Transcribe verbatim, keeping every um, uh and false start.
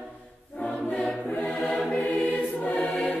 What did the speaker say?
From their prairies way.